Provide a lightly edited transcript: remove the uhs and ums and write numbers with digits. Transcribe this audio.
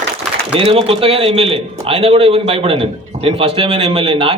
నేనేమో కొత్తగా ఎమ్మెల్యే అయినా కూడా ఎవరికి భయపడాను. నేను ఫస్ట్ టైం అయినా ఎమ్మెల్యే. నాకు.